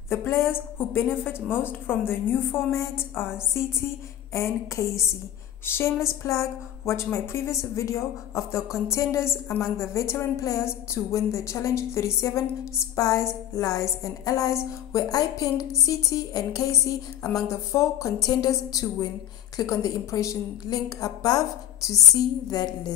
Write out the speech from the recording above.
The players who benefit most from the new format are CT and KC. Shameless plug, watch my previous video of the contenders among the veteran players to win the Challenge 37 Spies, Lies and Allies, where I pinned CT and KC among the four contenders to win. Click on the impression link above to see that list.